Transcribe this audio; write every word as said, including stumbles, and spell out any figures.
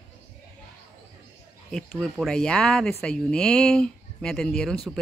Estuve por allá, desayuné, me atendieron súper.